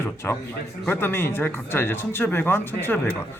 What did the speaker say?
줬죠. 그랬더니 이제 각자 이제 1,700원, 1,700원.